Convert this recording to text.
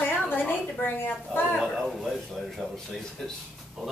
Well, they need to bring out the fiber. All the legislators ought to see this.